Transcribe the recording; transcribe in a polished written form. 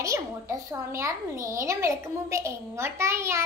മോട്ടോസ്വാമിയാർ നേരം വെളുക്കും മുമ്പ് എങ്ങോട്ടാണ്?